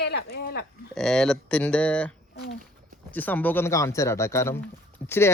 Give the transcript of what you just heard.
ഏലത്തിന്റെ ഇച്ചിരി സംഭവമൊക്കെ ഒന്ന് കാണിച്ചു തരാം കേട്ടോ. കാരണം ഇച്ചിരി.